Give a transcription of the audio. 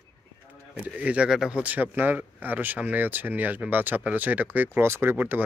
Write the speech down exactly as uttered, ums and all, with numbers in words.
এই জায়গাটা হচ্ছে আপনার আরও সামনে হচ্ছে নিয়ে আসবেন, বা হচ্ছে আপনার হচ্ছে এটাকে ক্রস করে পড়তে পারবেন।